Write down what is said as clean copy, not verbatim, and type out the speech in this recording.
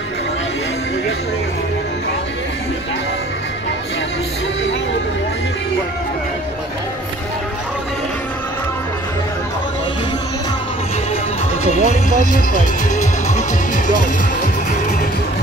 Well, yesterday on our ballot, it had a little bit more in it, but it's a warning buzzer, but you can keep going.